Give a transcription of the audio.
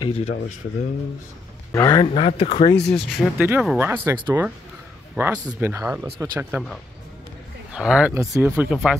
$80 for those. All right, not the craziest trip. They do have a Ross next door. Ross has been hot. Let's go check them out. All right, let's see if we can find